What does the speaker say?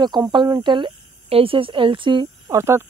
Compartmental HSLC অৰ্থাৎ।